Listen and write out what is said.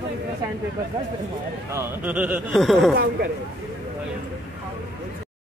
Sand paper का। हाँ। काम करे।